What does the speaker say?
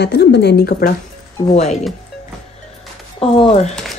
था ना बनैनी कपड़ा, वो है ये। और।